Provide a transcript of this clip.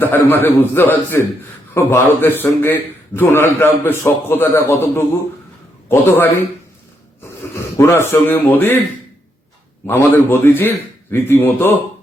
তার মানে বুঝতে পারছেন ভারতের সঙ্গে ডোনাল্ড ট্রাম্পের সখ্যতাটা কতটুকু, কতখানি। ওনার সঙ্গে মোদির, আমাদের মোদিজির রীতিমতো।